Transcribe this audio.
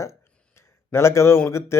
நிலக்கதவு உங்களுக்கு.